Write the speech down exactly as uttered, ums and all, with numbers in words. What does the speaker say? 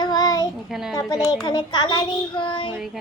হয়। এখানে তারপরে এখানে কালারিং হয়। এখানে।